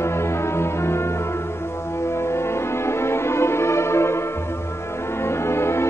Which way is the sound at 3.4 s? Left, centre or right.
Left.